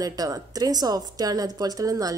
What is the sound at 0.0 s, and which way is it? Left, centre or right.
Speech, right.